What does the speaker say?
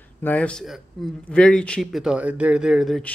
Knives, very cheap ito. They're